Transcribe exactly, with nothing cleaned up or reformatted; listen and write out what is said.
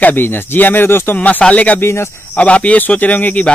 का बिजनेस। जी हाँ मेरे दोस्तों, मसाले का बिजनेस। अब आप ये सोच रहे होंगे कि।